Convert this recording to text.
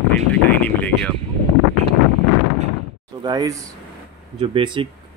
Greenery कहीं नहीं मिलेगी आपको। सो गाइज़, जो बेसिक